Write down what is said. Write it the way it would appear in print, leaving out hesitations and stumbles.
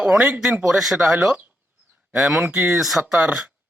অনেক দিন পরে সেটা হলো, এমনকি সাত্তার।